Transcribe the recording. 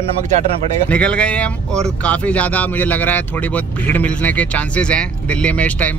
नमक चाटना पड़ेगा। निकल गए हम और काफी ज्यादा मुझे लग रहा है थोड़ी बहुत भीड़ मिलने के चांसेस हैं दिल्ली में इस टाइम।